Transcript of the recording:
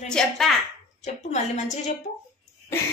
చెప్పా. చెప్పు మళ్ళీ మంచిగా చెప్పు.